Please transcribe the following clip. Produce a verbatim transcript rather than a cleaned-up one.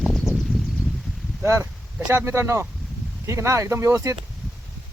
तर कशा आहात मित्रांनो? ठीक ना, एकदम व्यवस्थित?